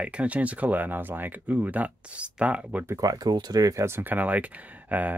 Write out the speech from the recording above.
Can I change the colour? And I was like, ooh, that would be quite cool to do if you had some kind of like